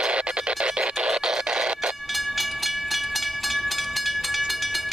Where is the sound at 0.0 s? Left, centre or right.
Right.